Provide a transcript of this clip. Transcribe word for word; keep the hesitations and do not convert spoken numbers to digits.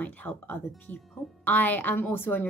Might help other people. I am also on your